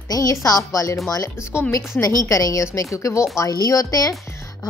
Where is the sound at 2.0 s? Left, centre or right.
Left.